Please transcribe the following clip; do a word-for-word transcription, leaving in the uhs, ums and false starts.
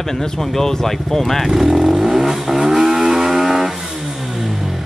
And this one goes like full max.